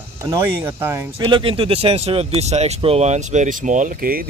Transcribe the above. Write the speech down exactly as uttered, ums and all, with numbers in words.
Annoying at times. If you look into the sensor of this uh, X Pro one, it's very small, okay?